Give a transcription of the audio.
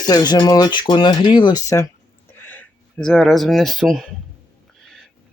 Це вже молочко нагрілося. Зараз внесу.